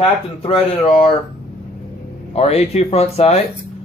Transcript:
Tapped and threaded our A2 front sight.